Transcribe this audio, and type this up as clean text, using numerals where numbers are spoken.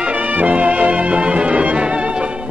(no speech)